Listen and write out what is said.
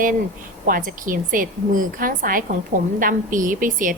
น กว่าจะเขียนเสร็จมือข้างซ้ายของผมดำปี๋ไปเสีย